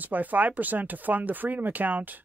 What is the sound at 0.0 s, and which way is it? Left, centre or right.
Speech, right.